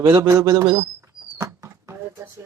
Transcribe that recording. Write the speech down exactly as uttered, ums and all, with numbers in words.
বেরো বেরো বেরো বেরো।